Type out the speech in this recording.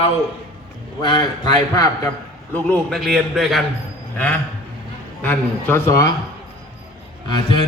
มาถ่ายภาพกับลูกๆนักเรียนด้วยกันนะ ท่านสส เชิญ